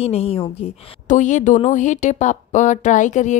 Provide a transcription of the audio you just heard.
नहीं होगी। तो ये दोनों ही टिप आप ट्राई करिए।